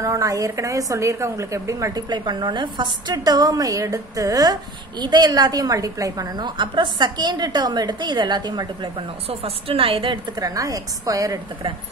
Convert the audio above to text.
நான் ஏற்கனவே சொல்லியிருக்கேன் உங்களுக்கு எப்படி மல்டிப்ளை பண்ணணும்னு. ஃபர்ஸ்ட் டேர்ம் எடுத்து இதை எல்லாத்தையும் மல்டிப்ளை பண்ணணும். அப்புறம் செகண்ட் டேர்ம் எடுத்து இதை எல்லாத்தையும் மல்டிப்ளை பண்ணணும். ஸோ ஃபர்ஸ்ட் நான் எதை எடுத்துக்கிறேன்னா எக்ஸ் ஸ்கொயர் எடுத்துக்கிறேன்.